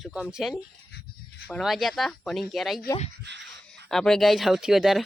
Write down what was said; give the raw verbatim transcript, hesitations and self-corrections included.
શું કામ છે નહીં, ભણવા ગયા હતા, ભણીને ઘેર આવી ગયા. આપણે ગાઈઝ સૌથી વધારે.